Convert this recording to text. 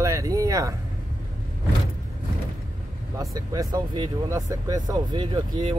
Galerinha, dá sequência ao vídeo, vamos dar sequência ao vídeo aqui.